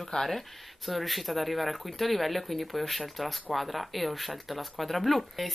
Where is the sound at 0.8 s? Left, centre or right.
Centre.